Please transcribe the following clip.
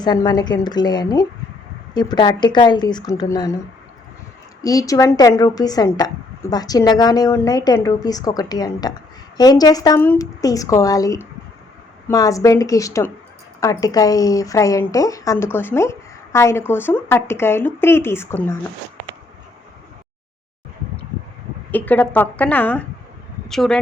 మనకెందుకులే అని ఇప్పుడు అరటికాయలు తీసుకుంటున్నాను. Each one 10 rupees అంట. చిన్నగానే ఉన్నాయి, 10 రూపీస్కి ఒకటి అంట. ఏం చేస్తాం, తీసుకోవాలి. మా హస్బెండ్కి ఇష్టం అరటికాయ ఫ్రై అంటే, అందుకోసమే ఆయన కోసం అరటికాయలు 3 తీసుకున్నాను. ఇక్కడ పక్కన చూడండి.